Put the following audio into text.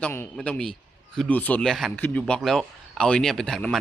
ต้องมีคือดูดสดเลยหั่นขึ้น U-box แล้วเอาไอเนี่ยเป็นถังน้ำมัน